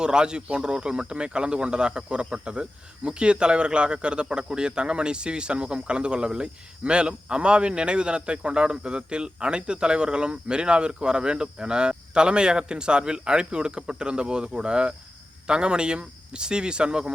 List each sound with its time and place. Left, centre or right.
0.0 s speech: centre